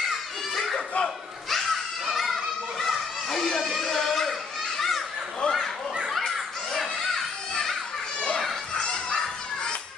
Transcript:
Kick the.